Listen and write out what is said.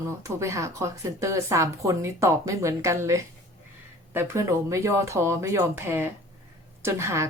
เนาะโทรไปหา call center สามคนนี้ตอบไม่เหมือนกันเลย แต่เพื่อนโอไม่ย่อท้อไม่ยอมแพ้ จนหา